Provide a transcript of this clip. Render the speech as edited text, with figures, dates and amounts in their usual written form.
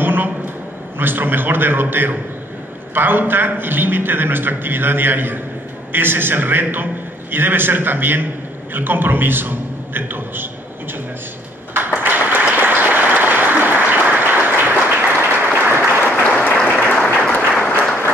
Uno, nuestro mejor derrotero, pauta y límite de nuestra actividad diaria. Ese es el reto y debe ser también el compromiso de todos. Muchas gracias.